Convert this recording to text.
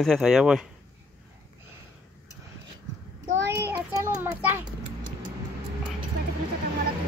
Princesa, ya voy. Voy a hacer un masaje. Espérate que no está tan mala.